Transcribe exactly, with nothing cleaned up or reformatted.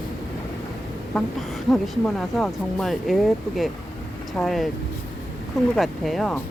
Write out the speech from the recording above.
빵빵하게 심어놔서 정말 예쁘게 잘 큰 것 같아요.